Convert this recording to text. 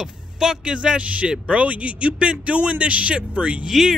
The fuck is that shit, bro? You've been doing this shit for years.